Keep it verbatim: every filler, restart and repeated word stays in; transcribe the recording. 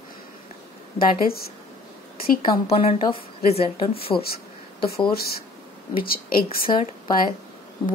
That is three component of resultant force. The force which exert by.